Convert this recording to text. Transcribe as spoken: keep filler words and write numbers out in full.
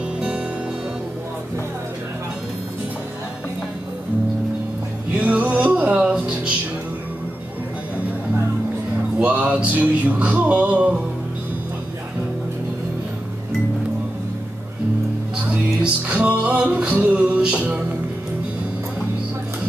You have to choose. Why do you come to these conclusions?